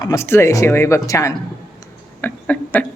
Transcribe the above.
मस्त झाली शेवई बघ, छान.